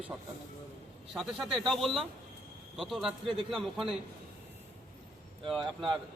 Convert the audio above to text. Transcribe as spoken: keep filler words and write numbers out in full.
সরকার। সাথে সাথে এটাও বললাম, গত রাত্রে দেখলাম ওখানে আপনার।